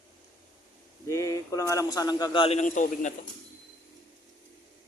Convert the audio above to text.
Di ko lang alam kung saan nanggagaling ang tubig na to.